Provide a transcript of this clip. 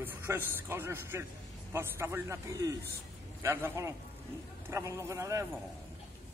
Wszystko żeście postawili na PiS. Ja taką prawą nogę na lewą.